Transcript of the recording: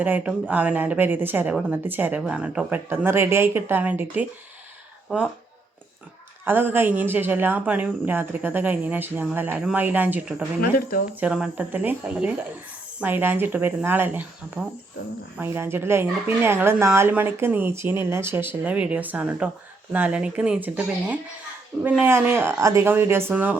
ായിട്ടും അവനവന്റെ പെരീത്തെ ചിരവ് കൊണ്ടുവന്നിട്ട് ചിരവാണ് കേട്ടോ, പെട്ടെന്ന് റെഡിയായി കിട്ടാൻ വേണ്ടിയിട്ട്. അപ്പോൾ അതൊക്കെ കഴിഞ്ഞതിന് ശേഷം എല്ലാ പണിയും രാത്രിക്കത്തെ കഴിഞ്ഞതിന് ശേഷം ഞങ്ങളെല്ലാവരും മൈലാഞ്ചി ഇട്ടു കേട്ടോ. പിന്നെ ചെറുമട്ടത്തിൽ ഒരു മൈലാഞ്ചി ഇട്ടു, പെരുന്നാളല്ലേ. അപ്പോൾ മൈലാഞ്ചിടൽ കഴിഞ്ഞിട്ട് പിന്നെ ഞങ്ങൾ 4 മണിക്ക് നീച്ചീനില്ല ശേഷമുള്ള വീഡിയോസാണ് കേട്ടോ. 4 മണിക്ക് നീച്ചിട്ട് പിന്നെ ഞാൻ അധികം വീഡിയോസൊന്നും.